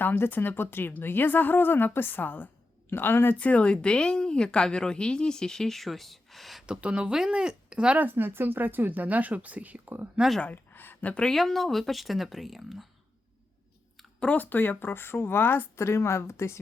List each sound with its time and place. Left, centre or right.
0.0 s a woman's voice: left
3.3 s speech: left; by 6.7 s centre
6.7 s speech: centre
7.9 s speech: right
10.5 s a sound: left
11.2 s speech: centre
14.2 s a woman's voice: left